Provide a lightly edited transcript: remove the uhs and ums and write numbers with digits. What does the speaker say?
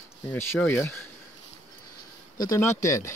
I'm going to show you that they're not dead.